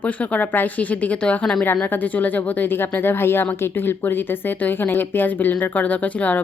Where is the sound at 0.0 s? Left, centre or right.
Centre.